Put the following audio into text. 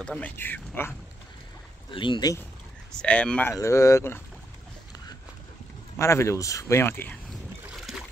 Exatamente. Ó. Lindo, hein? Cê é maluco. Maravilhoso. Venham aqui.